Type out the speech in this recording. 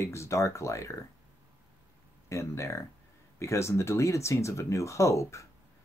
Darklighter in there. Because in the deleted scenes of A New Hope,